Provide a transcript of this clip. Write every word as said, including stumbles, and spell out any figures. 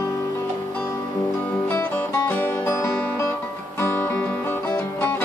(no speech)